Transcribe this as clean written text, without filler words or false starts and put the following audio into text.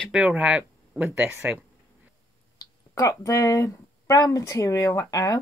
Should be alright with this. So, got the brown material out.